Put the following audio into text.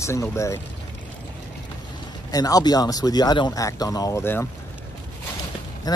Single day. And I'll be honest with you, I don't act on all of them. And